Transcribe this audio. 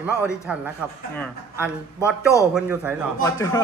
มาออดิชั่นนะครับ อันบอสโจ้เพิ่นอยู่ไสเนาะ บอสโจ้